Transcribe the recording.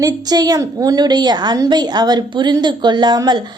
நிச்சயம் உன்னுடைய அன்பை அவர் புரிந்து கொள்ளாமல்